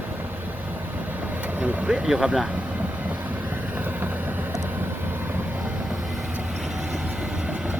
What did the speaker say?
ยังเปรี้ยอยู่ครับนะ